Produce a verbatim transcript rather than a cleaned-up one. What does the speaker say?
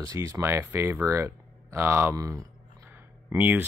He's my favorite um, music.